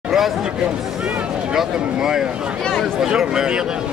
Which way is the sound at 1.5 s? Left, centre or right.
Centre.